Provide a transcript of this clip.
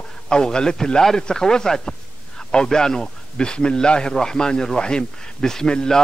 او غلطې لارې څخه وساتي. او بیا نو بسم الله الرحمن الرحیم، بسم الله.